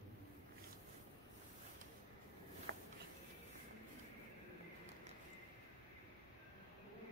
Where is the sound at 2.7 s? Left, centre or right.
Right.